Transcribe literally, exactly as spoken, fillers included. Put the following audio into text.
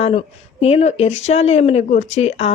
నేను యెరూషలేముని గూర్చి.